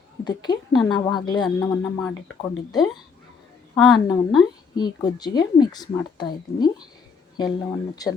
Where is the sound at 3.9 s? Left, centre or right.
Centre.